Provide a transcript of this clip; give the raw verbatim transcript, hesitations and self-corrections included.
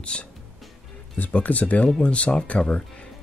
This book is available in softcover.